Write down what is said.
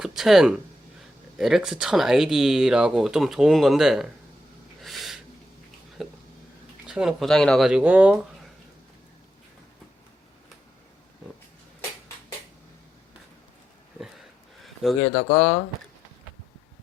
푸첸 LX1000ID라고 좀 좋은 건데 최근에 고장이 나가지고 여기에다가.